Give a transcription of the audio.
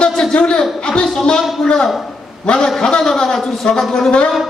अध्यक्षज्यूले आफै सम्मानपूर्ण उहाँलाई खादा लगाएर जुन स्वागत गर्नुभयो।